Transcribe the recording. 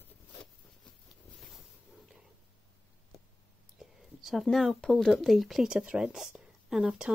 So I've now pulled up the pleater threads and I've